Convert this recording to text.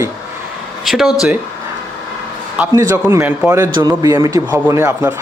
সেটা হচ্ছে, আপনি যখন ম্যান পাওয়ারের জন্য বিএমইটি ভবনে আপনার